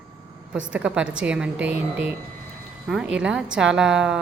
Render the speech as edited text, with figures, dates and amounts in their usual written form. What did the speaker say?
పుస్తక పరిచయం అంటే ఏంటి, ఇలా చాలా.